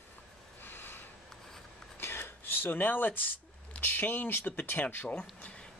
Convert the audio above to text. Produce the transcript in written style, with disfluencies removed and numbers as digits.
So now let's change the potential.